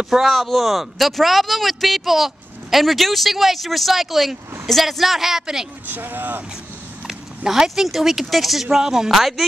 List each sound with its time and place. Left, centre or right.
0.1 s speech: centre
5.9 s speech: right
7.1 s speech: centre